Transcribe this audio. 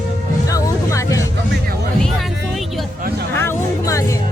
ઊંઘમાં છે. વિહાન સુઈ ગયો. હા, ઊંઘમાં છે.